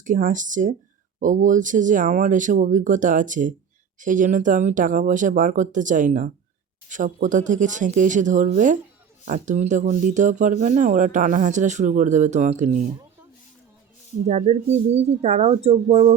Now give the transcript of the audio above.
কি হাসছে। ও বলছে যে আমার এসব অভিজ্ঞতা আছে, সেই জন্য তো আমি টাকা পয়সা বার করতে চাই না। সব কোথা থেকে ছেঁকে এসে ধরবে, আর তুমি তখন দিতেও পারবে না, ওরা টানা হাঁচড়া শুরু করে দেবে তোমাকে নিয়ে। যাদেরকে দিয়েছি তারাও চোখ বড় বড়।